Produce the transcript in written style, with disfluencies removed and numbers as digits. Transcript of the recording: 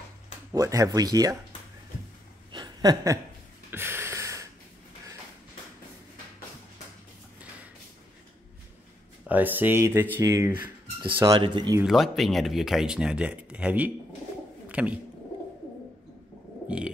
What have we here? I see that you've decided that you like being out of your cage now, have you? Come here. Yeah.